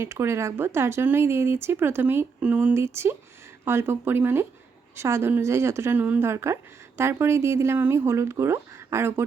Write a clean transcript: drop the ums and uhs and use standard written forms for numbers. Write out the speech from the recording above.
করে রাখবো। তার জন্যই দিয়ে দিচ্ছি প্রথমেই নুন দিচ্ছি অল্প পরিমাণে, স্বাদ অনুযায়ী যতটা নুন দরকার। তারপরেই দিয়ে দিলাম আমি হলুদ গুঁড়ো, আর ওপর।